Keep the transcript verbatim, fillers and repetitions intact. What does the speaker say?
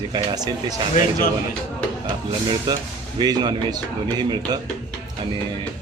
जे काही असेल ते शाकाहारी जेवण आपल्याला मिळतं. Veg non veg दोन्हीही मिळतं आणि.